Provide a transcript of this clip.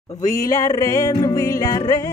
Выль арен, Выль арен.